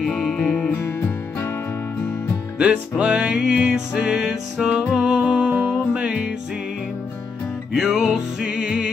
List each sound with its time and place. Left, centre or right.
0.0 s music: centre
0.7 s music: left
2.6 s music: centre
7.7 s music: centre